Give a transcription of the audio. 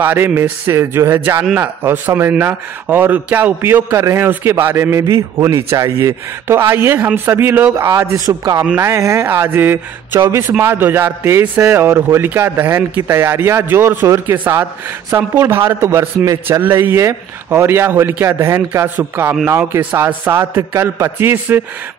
बारे में से जो है जानना और समझना और क्या उपयोग कर रहे हैं उसके बारे में भी होनी चाहिए। तो आइए हम सभी लोग आज शुभकामनाएं हैं। आज 24 मार्च 2023 है और होलिका दहन की तैयारियां जोर शोर के साथ संपूर्ण भारतवर्ष में चल रही है। और यह होलिका दहन का शुभकामनाओं के साथ साथ कल 25